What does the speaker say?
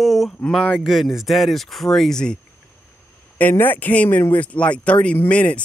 Oh my goodness, that is crazy. And that came in with like 30 minutes.